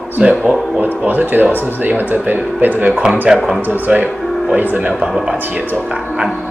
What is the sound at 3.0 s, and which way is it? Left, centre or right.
Speech, centre.